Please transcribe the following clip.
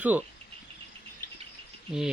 สู้ นี่